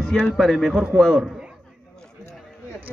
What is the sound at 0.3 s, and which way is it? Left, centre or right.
Speech, centre.